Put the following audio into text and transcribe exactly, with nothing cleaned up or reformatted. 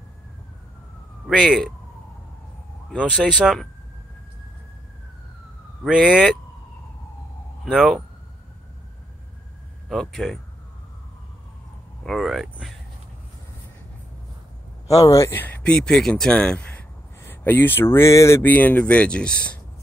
Red. You gonna say something? Red? No? Okay. All right. All right. Pea picking time. I used to really be into veggies.